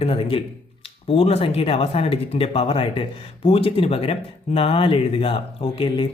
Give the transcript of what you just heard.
കിട്ടുന്നതെങ്കിൽ പൂർണ്ണസംഖ്യയുടെ അവസാന ഡിജിറ്റിന്റെ പവറായിട്ട് 0-ന് പകരം 4 എഴുതുക. ഓക്കെ അല്ലേ?